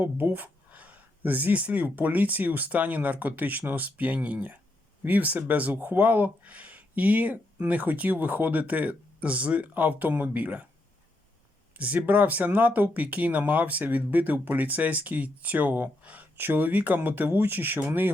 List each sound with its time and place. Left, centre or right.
0.0 s speech: right
11.8 s speech: centre